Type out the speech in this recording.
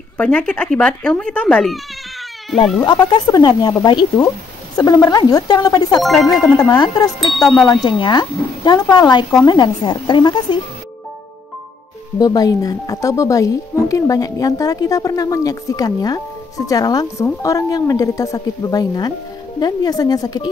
Penyakit akibat ilmu hitam Bali. Lalu, apakah sebenarnya bebai itu? Sebelum berlanjut, jangan lupa di subscribe dulu ya teman-teman, terus klik tombol loncengnya. Jangan lupa like, komen, dan share. Terima kasih. Bebainan atau bebai mungkin banyak di antara kita pernah menyaksikannya secara langsung orang yang menderita sakit bebainan, dan biasanya sakit